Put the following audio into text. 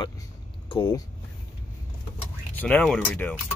Cool. So now what do we do?